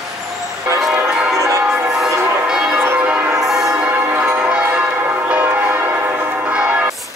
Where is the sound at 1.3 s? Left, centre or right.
Right.